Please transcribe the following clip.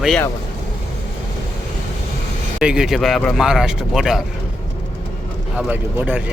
ભૈયા થઈ ગયું છે ભાઈ આપણે મહારાષ્ટ્ર બોર્ડર. આ બાજુ બોર્ડર છે.